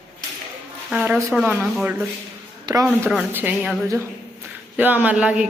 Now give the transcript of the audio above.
આ રસોડાના હોલ્ડર ત્રણ ત્રણ છે અહીંયા તો. જો જો, આમાં લાગી.